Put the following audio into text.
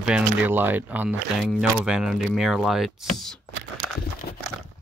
Vanity light on the thing, no vanity mirror lights.